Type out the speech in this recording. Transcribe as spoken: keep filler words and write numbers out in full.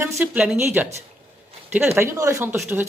Comprehensive প্ল্যানিংয়েই যাচ্ছে, ঠিক আছে? তাই জন্য ওরা সন্তুষ্ট হয়েছে।